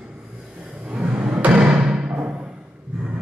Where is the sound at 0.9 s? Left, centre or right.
Right.